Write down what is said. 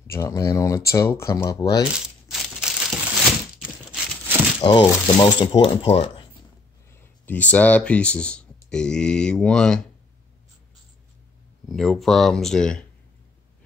Jumpman on the toe, come up right. Oh, the most important part. These side pieces, A1. No problems there.